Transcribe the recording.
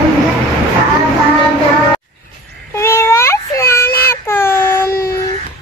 ویور، السلام علیکم۔